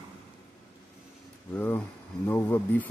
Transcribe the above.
Well, Nova B.